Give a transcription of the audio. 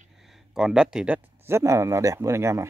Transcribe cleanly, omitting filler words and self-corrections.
Còn đất thì đất rất là đẹp luôn anh em ạ.